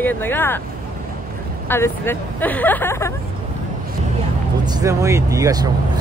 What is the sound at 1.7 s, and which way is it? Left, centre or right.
Speech, centre.